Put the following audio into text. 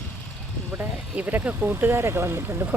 ഇവിടെ ഇവരൊക്കെ കൂട്ടുകാരൊക്കെ വന്നിട്ടുണ്ട്.